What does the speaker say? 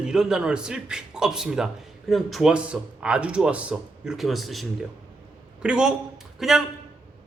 이런 단어를 쓸 필요가 없습니다. 그냥 좋았어, 아주 좋았어 이렇게만 쓰시면 돼요. 그리고 그냥.